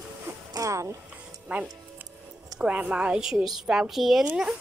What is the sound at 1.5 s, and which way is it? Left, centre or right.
A woman's voice, centre.